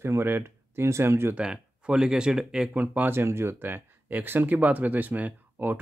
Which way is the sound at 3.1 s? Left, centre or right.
Right.